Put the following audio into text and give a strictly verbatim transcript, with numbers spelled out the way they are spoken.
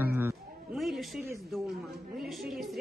Мы лишились дома, мы лишились.